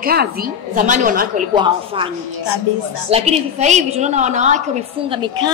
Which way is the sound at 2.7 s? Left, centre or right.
Left.